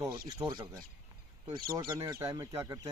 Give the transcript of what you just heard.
Store करते हैं। तो स्टोर करने के टाइम में क्या करते हैं?